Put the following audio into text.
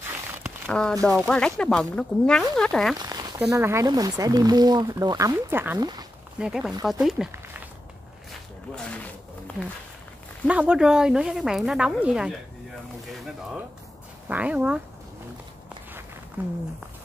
Đồ của Alex nó bận, nó cũng ngắn hết rồi á. Cho nên là hai đứa mình sẽ đi mua đồ ấm cho ảnh. Nè các bạn coi tuyết nè. Nó không có rơi nữa ha các bạn, nó đóng vậy rồi. Phải không á? Ừ.